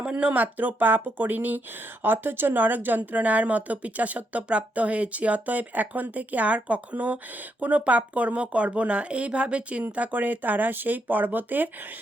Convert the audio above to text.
সামান্য মাত্র পাপ করিনি, অথচ নরক যন্ত্রণার মতো পিশাচত্ব প্রাপ্ত হয়েছি। অতএব এখন থেকে আর কখনো কোনো পাপকর্ম করব না। এইভাবে চিন্তা করে তারা সেই পর্বতের